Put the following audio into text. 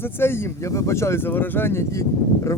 За це їм, я вибачаю за вираження, і.